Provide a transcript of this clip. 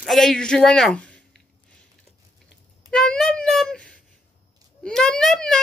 I gotta eat this shit right now. Nom nom nom. Nom nom nom.